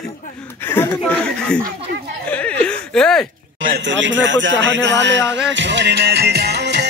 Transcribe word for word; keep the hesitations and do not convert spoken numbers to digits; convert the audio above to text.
ए, अपने को चाहने वाले आ गए।